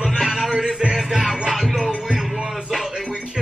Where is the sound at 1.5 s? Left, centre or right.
Centre.